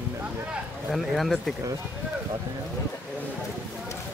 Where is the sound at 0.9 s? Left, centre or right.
Centre.